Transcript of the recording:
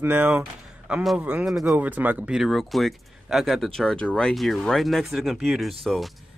Now, I'm gonna go over to my computer real quick. I got the charger right here, right next to the computer, so.